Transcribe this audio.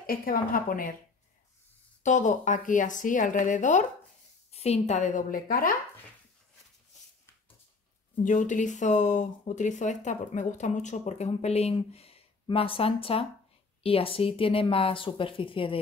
Es que vamos a poner todo aquí así alrededor, cinta de doble cara. Yo utilizo esta, me gusta mucho porque es un pelín más ancha y así tiene más superficie.